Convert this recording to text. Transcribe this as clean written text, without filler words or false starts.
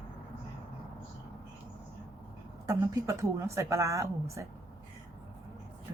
ตำน้ำพริกปลาทูเนาะใส่ปลาร้าโอ้โหแซ่บ